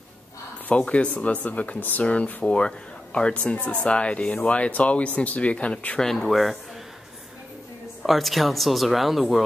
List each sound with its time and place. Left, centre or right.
0.7 s speech: left
5.9 s speech: centre
8.0 s speech: centre